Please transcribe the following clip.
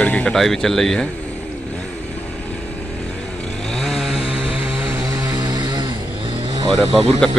पेड़ की कटाई भी चल रही है। और बबूर का।